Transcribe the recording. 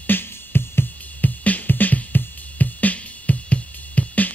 (no speech)